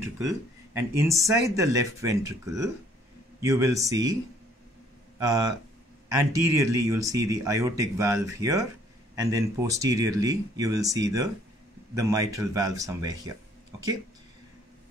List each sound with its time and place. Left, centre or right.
0.7 s speech: centre
5.2 s speech: centre